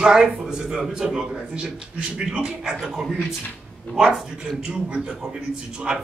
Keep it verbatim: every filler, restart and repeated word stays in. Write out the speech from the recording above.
Drive for the sustainability of the organization, you should be looking at the community, what you can do with the community to.